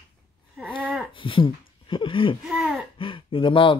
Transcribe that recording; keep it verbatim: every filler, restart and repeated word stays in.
In the mouth.